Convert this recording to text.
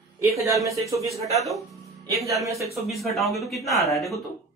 1000 में से 120 घटा दो, 1000 में से 120 घटाओगे तो कितना आ रहा है देखो तो।